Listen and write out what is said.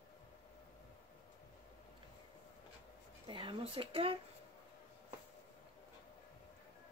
Dejamos secar.